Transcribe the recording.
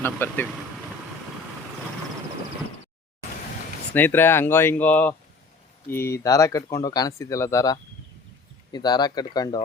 ನಾವು ಬರ್ತೀವಿ ಸ್ನೇಹಿತರೆ. ಹಂಗೋ ಹಿಂಗೋ ಈ ದಾರ ಕಟ್ಕೊಂಡು, ಕಾಣಿಸ್ತಿದ್ಯಲ್ಲ ದಾರ, ಈ ದಾರ ಕಟ್ಕೊಂಡು.